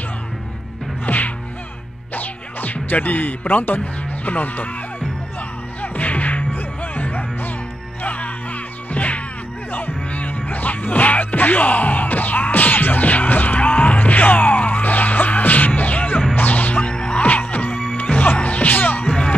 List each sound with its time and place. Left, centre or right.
1.0 s music: left
5.8 s music: left
16.9 s music: left
19.0 s music: left